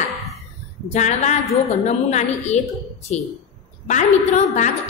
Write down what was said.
જાણવા જોગ નમૂનાની એક છે. બાળમિત્ર ભાગ.